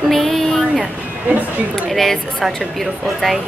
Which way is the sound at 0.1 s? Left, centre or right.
Centre.